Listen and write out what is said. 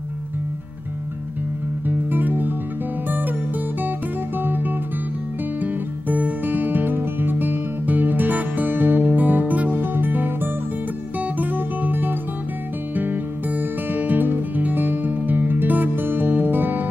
(no speech)